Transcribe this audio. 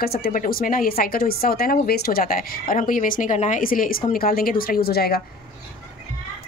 कर सकते हैं, बट उसमें ना ये साइड का जो हिस्सा होता है ना वो वेस्ट हो जाता है और हमको ये वेस्ट नहीं करना है, इसीलिए इसको हम निकाल देंगे, दूसरा यूज़ हो जाएगा।